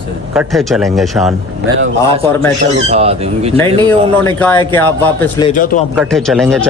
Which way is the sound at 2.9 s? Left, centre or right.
Right.